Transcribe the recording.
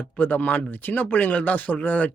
அற்புதமானது. சின்ன பிள்ளைங்கள் தான் சொல்கிற.